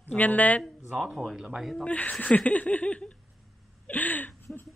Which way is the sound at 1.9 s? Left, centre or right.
Left.